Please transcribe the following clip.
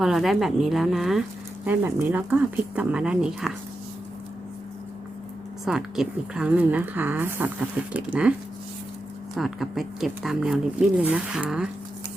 พอเราได้แบบนี้แล้วนะ ได้แบบนี้เราก็พลิกกลับมาด้านนี้ค่ะ สอดเก็บอีกครั้งหนึ่งนะคะ สอดกลับไปเก็บนะ สอดกลับไปเก็บตามแนวริบบิ้นเลยนะคะ